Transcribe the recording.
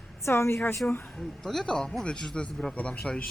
Co, Michasiu? To nie to. Mówię ci, że to jest grota, tam trzeba iść.